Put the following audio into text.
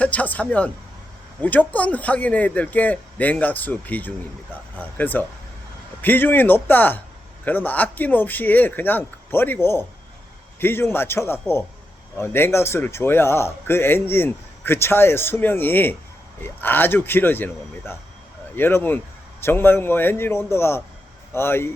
새 차 사면 무조건 확인해야 될 게 냉각수 비중입니다. 그래서 비중이 높다 그러면 아낌없이 그냥 버리고 비중 맞춰 갖고 냉각수를 줘야 그 엔진, 그 차의 수명이 아주 길어지는 겁니다. 여러분 정말 뭐 엔진 온도가